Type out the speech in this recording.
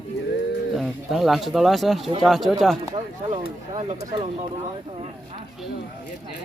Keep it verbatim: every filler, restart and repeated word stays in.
Tăng lạc cho tao lái xe, chú cha, chú cha.